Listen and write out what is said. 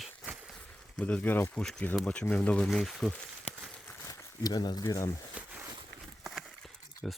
Będę zbierał puszki, zobaczymy w nowym miejscu, ile nazbieramy. Jest.